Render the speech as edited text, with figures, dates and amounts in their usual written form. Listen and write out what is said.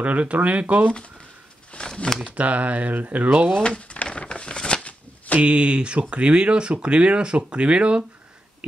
Electrónico. Aquí está el logo. Y suscribiros, suscribiros, suscribiros.